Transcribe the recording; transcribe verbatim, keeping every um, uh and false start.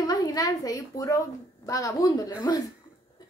Imaginarse ahí puro vagabundo el hermano.